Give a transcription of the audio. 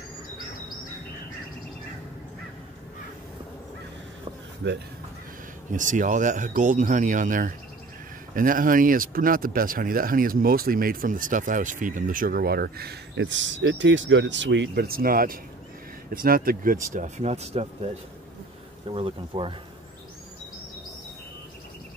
But you can see all that golden honey on there. And that honey is not the best honey. That honey is mostly made from the stuff that I was feeding them, the sugar water. It tastes good, it's sweet, but it's not the good stuff, not stuff that we're looking for.